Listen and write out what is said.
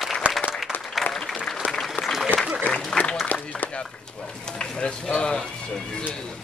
He's the captain as well.